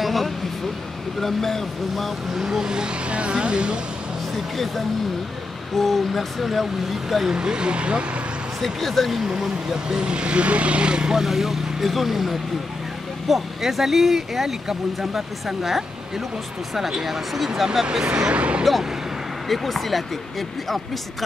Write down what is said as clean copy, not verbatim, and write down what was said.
Mama Pifo epena mare vraiment mongongo ti lelo, secret eza nini? O merci na ya Willy Kayembe le grand. Secret eza nini, mama Mbilia Bel, lelo komona voix na yo ezonuna te? Bon, ezali eya likabo Nzambe apesa ngai. Eloko nyonso tosalaka eyaka soki Nzambe apesi yo, donc ekosila te. Et puis en plus.